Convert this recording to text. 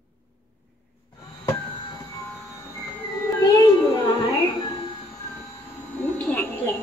There you are. You can't get